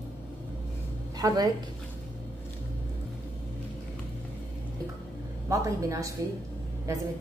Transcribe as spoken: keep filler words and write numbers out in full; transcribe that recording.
بحرك، ما طيبة ناشفة، لازم.